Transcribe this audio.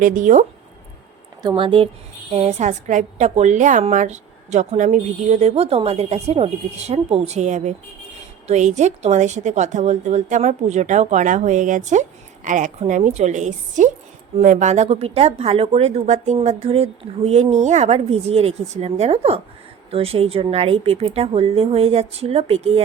দিও। তোমাদের সাবস্ক্রাইবটা করলে আমার যখন আমি ভিডিও দেবো তোমাদের কাছে নোটিফিকেশান পৌঁছে যাবে। তো এই যে তোমাদের সাথে কথা বলতে বলতে আমার পুজোটাও করা হয়ে গেছে। আর এখন আমি চলে এসেছি। বাঁধাকপিটা ভালো করে দুবার তিনবার ধরে ধুয়ে নিয়ে আবার ভিজিয়ে রেখেছিলাম, জানো তো, তো সেই জন্য। আর এই পেঁপেটা হলদে হয়ে যাচ্ছিলো, পেকে।